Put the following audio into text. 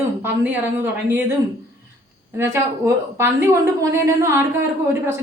പന്നി ഇറങ്ങി തുടങ്ങിയതും എന്ന് വെച്ചാൽ പന്നി കൊണ്ട് പോകുന്നതിനൊന്നും ആർക്കാർക്കും ഒരു പ്രശ്നം.